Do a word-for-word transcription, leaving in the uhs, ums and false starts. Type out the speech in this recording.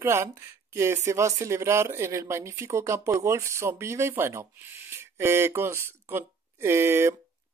Grand, que se va a celebrar en el magnífico campo de golf Son Vida. Y bueno, eh, con, con, eh,